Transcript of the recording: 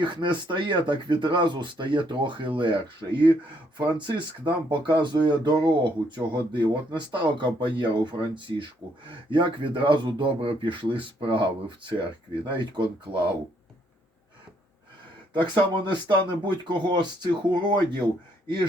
Їх не стає, так відразу стає трохи легше. І Франциск нам показує дорогу цього дива. От не стало компаньєру Францишку, як відразу добре пішли справи в церкві, навіть конклав. Так само не стане будь-кого з цих уродів, і